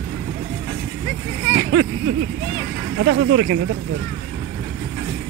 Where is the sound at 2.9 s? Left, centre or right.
Right.